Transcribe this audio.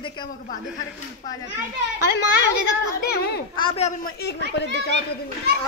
देख के बाद खारे कुल पा जाती है। अबे मार जैसे कूदते हूँ। अबे अबे मैं 1 मिनट पहले देखा तो।